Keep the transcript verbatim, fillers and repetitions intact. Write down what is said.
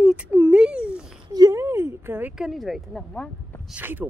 Niet. Nee. Jee. Ik kan, ik kan niet weten. Nou, maar schiet op.